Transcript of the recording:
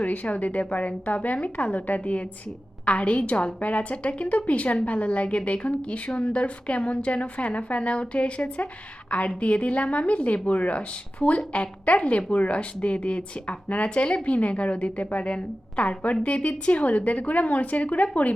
সরিষাও দিতে পারেন, তবে আমি কালোটা দিয়েছি। আর এই জলপাইয়ের আচারটা কিন্তু ভীষণ ভালো লাগে। দেখুন কি সুন্দর কেমন যেন ফেনা ফেনা উঠে এসেছে। আর দিয়ে দিলাম আমি লেবুর রস, ফুল একটা লেবুর রস দিয়ে দিয়েছি। আপনারা চাইলে ভিনেগারও দিতে পারেন। তারপর দিয়ে দিচ্ছি হলুদের গুঁড়া, মরিচের গুঁড়া।